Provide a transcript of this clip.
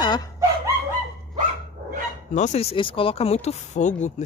Nossa, eles colocam muito fogo.